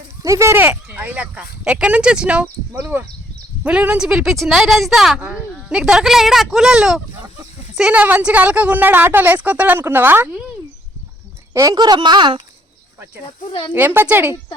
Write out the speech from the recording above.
నీ పేరే? ఎక్కడి నుంచి వచ్చినావు? ములుగు నుంచి పిలిపించిందా రజిత? నీకు దొరకలే ఈడ కూలళ్ళు? సీనా మంచిగా అలకగా ఉన్నాడు, ఆటోలు వేసుకొస్తాడు అనుకున్నావా? ఏం కూరమ్మా? ఏం పచ్చడి?